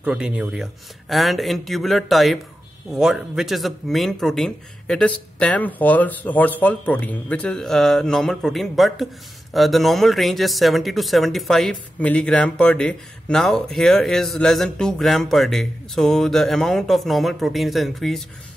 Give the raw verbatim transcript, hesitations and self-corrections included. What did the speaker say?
Proteinuria. And in tubular type, what which is the main protein? It is Tamm Horsfall protein, which is a normal protein, but uh, the normal range is seventy to seventy-five milligram per day. Now here is less than two gram per day. So the amount of normal protein is increased.